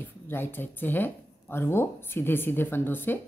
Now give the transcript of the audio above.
Right side से है और वो सीधे सीधे फंदों से।